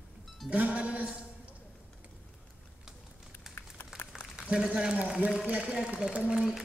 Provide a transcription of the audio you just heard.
頑張ります。これからも陽気やきらきとともに。